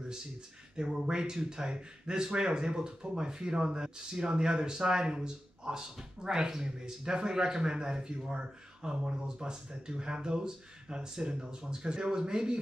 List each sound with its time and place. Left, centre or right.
0.7 s speech: right